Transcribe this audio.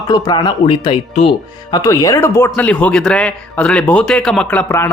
ಮಕ್ಕಳು ಪ್ರಾಣ ಉಳಿತಾ ಇತ್ತು. ಅಥವಾ ಎರಡು ಬೋಟ್ನಲ್ಲಿ ಹೋಗಿದ್ರೆ ಅದರಲ್ಲಿ ಬಹುತೇಕ ಮಕ್ಕಳ ಪ್ರಾಣ.